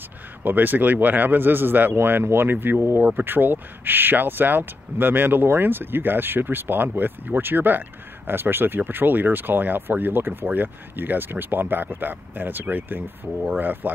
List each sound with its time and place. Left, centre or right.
0.4 s speech: right